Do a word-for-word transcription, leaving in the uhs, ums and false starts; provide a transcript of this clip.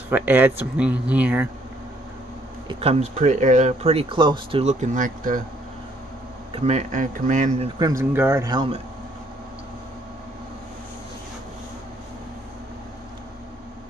If I add something here, it comes pretty, uh, pretty close to looking like the Command, uh, Command and Crimson Guard helmet.